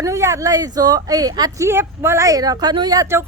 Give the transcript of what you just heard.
อนุญาตไลฟ์สด เอ้ย อัดคลิป บ่ไลฟ์ดอก ขออนุญาตเจ้า